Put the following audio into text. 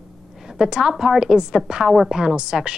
The top part is the power panel section.